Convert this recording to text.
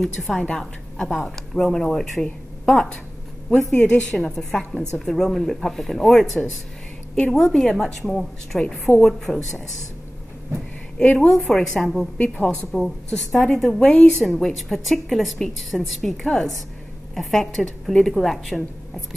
To find out about Roman oratory, but with the addition of the fragments of the Roman Republican orators, it will be a much more straightforward process. It will, for example, be possible to study the ways in which particular speeches and speakers affected political action at